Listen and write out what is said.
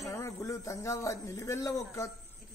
గుళ్ళు తంజావూరు నిలువెల్ల ఒక్క.